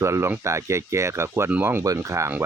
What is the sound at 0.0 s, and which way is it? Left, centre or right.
Speech, right.